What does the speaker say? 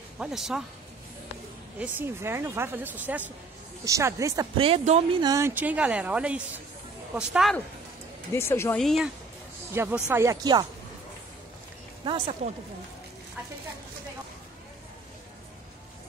Olha só. Esse inverno vai fazer sucesso. O xadrez tá predominante, hein, galera? Olha isso. Gostaram? Dê seu joinha. Já vou sair aqui, ó. Dá essa ponta pra mim.